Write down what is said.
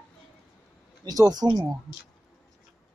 你做父母。